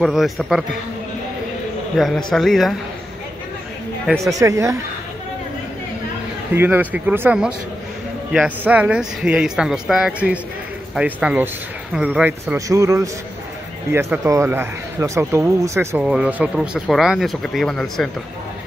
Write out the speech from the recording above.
Acuerdo de esta parte. Ya la salida es hacia allá. Y una vez que cruzamos, ya sales y ahí están los taxis, ahí están los rides a los shuttles y ya está todos los autobuses o los autobuses foráneos o que te llevan al centro.